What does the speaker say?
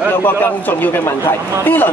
有個更重要嘅問題，呢輪。